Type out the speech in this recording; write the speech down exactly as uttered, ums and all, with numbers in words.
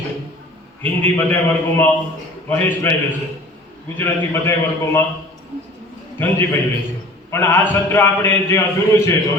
હિન્દી બધા વર્ગોમાં મહેશભાઈ લેશે, ગુજરાતી બધા વર્ગોમાં ધનજીભાઈ લેશે. પણ આ સત્ર આપણે જે અધૂરું છે.